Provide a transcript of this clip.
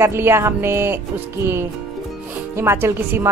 कर लिया हमने उसकी हिमाचल की सीमा।